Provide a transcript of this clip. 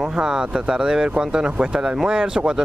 Vamos a tratar de ver cuánto nos cuesta el almuerzo, cuánto